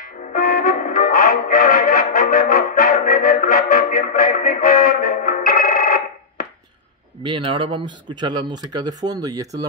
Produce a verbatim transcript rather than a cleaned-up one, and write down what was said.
Aunque ahora ya comemos carne, en el plato siempre hay frijoles. Bien, ahora vamos a escuchar la música de fondo y esta es la